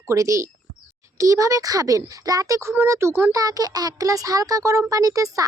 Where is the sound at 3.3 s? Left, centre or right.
Right.